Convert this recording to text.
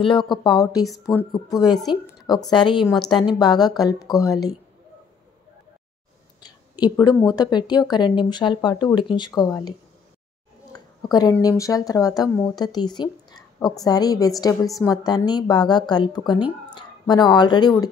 ఇందులో ఒక పావు టీ స్పూన్ ఉప్పు వేసి ఒకసారి ఈ మొత్తాన్ని బాగా కలుపుకోవాలి. ఇప్పుడు మూత పెట్టి ఒక 2 నిమిషాల పాటు ఉడికించుకోవాలి. ఒక 2 నిమిషాల తర్వాత మూత తీసి ఒకసారి ఈ వెజిటేబుల్స్ మొత్తాన్ని బాగా కలుపుకొని మనం ఆల్రెడీ